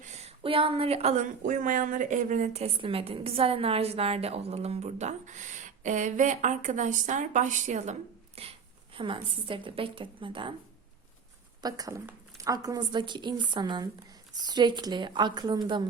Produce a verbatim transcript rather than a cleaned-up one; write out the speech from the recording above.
Uyanları alın, uyumayanları evrene teslim edin. Güzel enerjilerde olalım burada. Ee, ve arkadaşlar başlayalım. Hemen sizleri de bekletmeden bakalım. Aklınızdaki insanın sürekli aklında mı?